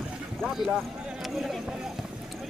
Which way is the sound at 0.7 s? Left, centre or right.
Centre.